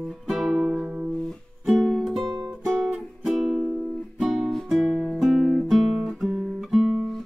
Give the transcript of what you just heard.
(no speech)